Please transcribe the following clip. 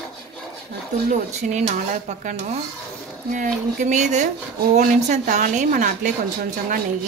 తుళ్ళు వచ్చినాయి నాలుగు పక్కను. ఇంక మీద ఓ నిమిషం తాళి మన అట్లే కొంచెం కొంచెంగా నెయ్యి.